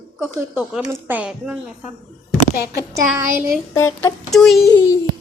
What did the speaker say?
ก็คือตกแล้วมันแตกนั่นแหละครับ แตกกระจายเลย แตกกระจุย